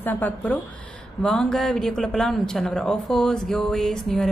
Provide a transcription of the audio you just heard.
தான் பார்க்க போகிறோம். வாங்க வீடியோக்குள்ளே போகலாம். நம்ம சேனல் வர offers, giveaways, new year.